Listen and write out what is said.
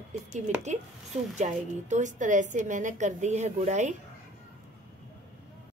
इसकी मिट्टी सूख जाएगी। तो इस तरह से मैंने कर दी है गुड़ाई।